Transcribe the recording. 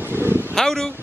Houdoe!